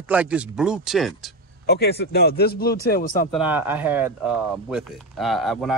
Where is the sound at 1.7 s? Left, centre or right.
Left.